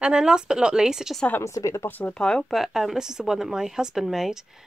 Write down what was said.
And then last but not least, it just so happens to be at the bottom of the pile, but this is the one that my husband made.